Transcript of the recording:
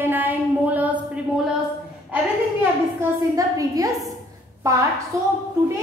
Canine, molars, premolars, everything we have discussed in the previous part. So today